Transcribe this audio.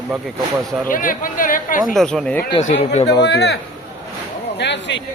બાકી કપાસ સારો છે. 1581 રૂપિયા ભાવ થયો.